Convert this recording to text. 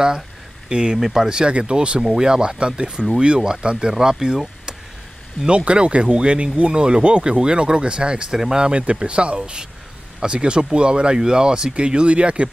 Me parecía que todo se movía bastante fluido, bastante rápido. No creo que jugué ninguno de los juegos que jugué, no creo que sean extremadamente pesados. Así que eso pudo haber ayudado. Así que yo diría que